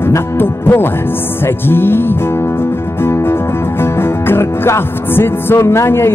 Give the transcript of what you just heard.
Na to pole sedí krkavci, co na něj.